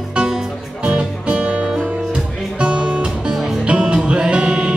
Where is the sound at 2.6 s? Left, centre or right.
Right.